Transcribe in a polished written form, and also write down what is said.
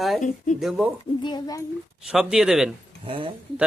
দেবো। সব দিয়ে দেবেন? হ্যাঁ।